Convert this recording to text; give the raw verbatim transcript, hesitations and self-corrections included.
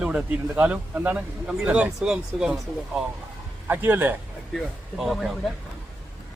ഇവിടെ എത്തിയിട്ടുണ്ട്. കാലു, എന്താണ്, ഗംഭീരല്ലേ? സുഖം, സുഖം, സുഖം. ഓ, ആക്റ്റീവ് അല്ലേ? Okay okay.